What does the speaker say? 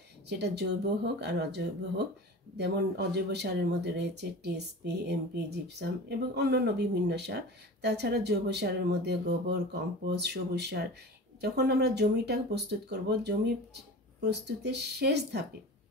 সেটা জৈব হোক আর অজৈব হোক। যেমন অজৈব সারের মধ্যে রয়েছে TSP, MP, gypsum এবং অন্যান্য বিভিন্ন সার। তাছাড়া জৈব সারের মধ্যে গোবর, কম্পোস্ট, সবুজ সার। যখন আমরা জমিটা প্রস্তুত করব, জমি প্রস্তুতের শেষ ধাপে।